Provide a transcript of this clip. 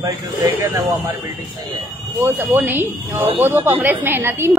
भाई जो देखे ना, वो हमारी बिल्डिंग नहीं है। वो नहीं, वो कांग्रेस में है, नदीम।